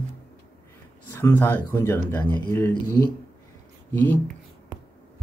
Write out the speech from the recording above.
3, 4 그건 줄 알았는데 아니야. 1, 2, 2.